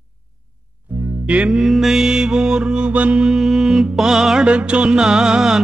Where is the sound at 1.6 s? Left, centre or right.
Centre; by 3.2 s right.